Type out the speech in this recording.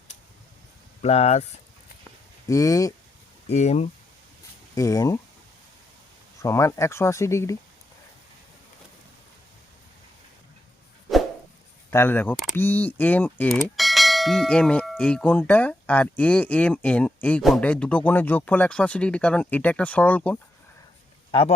Plus AMN সমান 180 degree. তাহলে দেখো PMA এই কোণটা আর AMN এই কোণটা, এই দুটো কোণের যোগফল 180 ডিগ্রি, কারণ এটা একটা সরল কোণ। আবার।